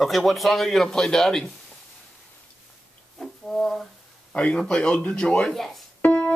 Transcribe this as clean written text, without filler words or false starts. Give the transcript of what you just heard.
Okay, what song are you going to play, Daddy? Four. Are you going to play Ode to Joy? Yes.